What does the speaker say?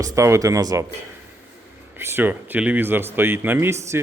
Ставити назад. Все, телевізор стоїть на місці.